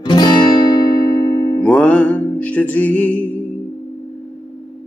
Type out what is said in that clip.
Moi, je te dis.